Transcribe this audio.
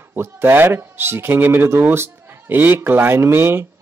उत्तर सीखेंगे मेरे दोस्त एक लाइन में।